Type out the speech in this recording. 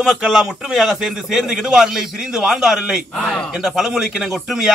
மக்கள்லாம் ஒற்றுமையாக சேர்ந்து சேர்ந்து கெடுவாரில்லை, பிரிந்து வாழ்ந்தாரில்லை என்ற பழமொழிக்கு நாங்கள் ஒற்றுமையாக.